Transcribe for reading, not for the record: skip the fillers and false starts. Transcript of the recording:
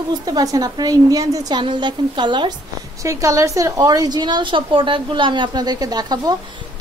বুঝতে পারছেন আপনারা ইন্ডিয়ান যে চ্যানেল দেখেন কালার্স, সেই কালার্সের অরিজিনাল সব প্রোডাক্টগুলো আমি আপনাদেরকে দেখাবো।